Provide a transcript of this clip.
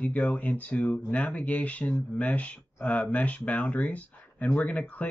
You go into navigation mesh boundaries, and we're going to click.